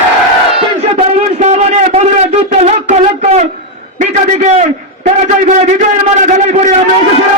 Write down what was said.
313 জন সাহাবা নিয়ে বদরের যুদ্ধে লক্ষ লক্ষ বিজাতিকে পরাজয় করে বিজয়ের মালা গলায় পরে আমরা এসেছিলাম।